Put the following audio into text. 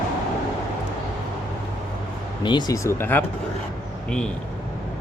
นี้4สูบนะครับ นี่